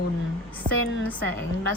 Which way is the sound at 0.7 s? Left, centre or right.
Right.